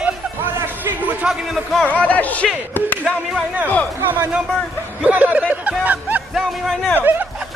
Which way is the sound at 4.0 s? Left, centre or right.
Right.